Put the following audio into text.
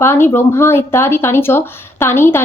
ব্রহ্মা ইত্যাদি কানি চ তানি।